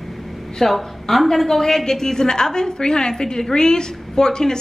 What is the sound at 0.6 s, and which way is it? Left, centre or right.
A woman's voice, centre.